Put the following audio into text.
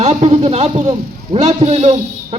40க்கு 40 உள்ளாட்சிகளிலும்.